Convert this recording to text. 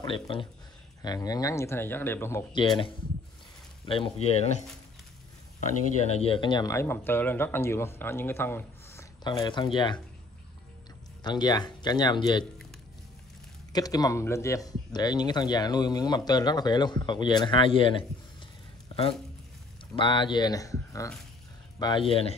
Đẹp luôn nha. Hàng ngắn ngắn như thế này rất đẹp luôn. Một dề này, đây một dề nữa này. Đó, những cái dề này về cả nhà mình ấy mầm tơ lên rất là nhiều luôn. Đó, những cái thân này là thân già, thân già cả nhà mình về kích cái mầm lên cho em để những cái thân già nuôi những cái mầm tơ rất là khỏe luôn. Hoặc về là hai dề này. Đó, ba dề này. Đó, ba dề này.